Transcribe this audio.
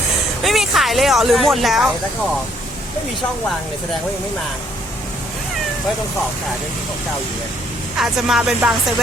ไม่มีขายเลยเหรอ หรือหมดแล้ว ขายสักห่อไม่มีช่องวางเลยแสดงว่ายังไม่มาเพราะตรงขอบขายยังมีของเก่าอยู่เลย อาจจะมาเป็นบางเซเว่น.